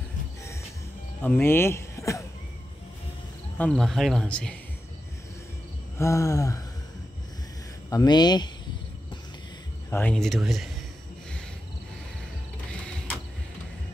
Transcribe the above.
අම්මේ අම්මා හරි මහන්සි. අම්මේ ආයෙ නිදිද කොහෙද?